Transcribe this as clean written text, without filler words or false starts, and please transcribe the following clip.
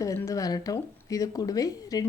வெந்து வரட்டும். இது கூடவே 2.